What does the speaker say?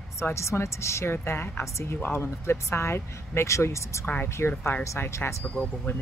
So I just wanted to share that. I'll see you all on the flip side. Make sure you subscribe here to Fireside Chats for Global Women.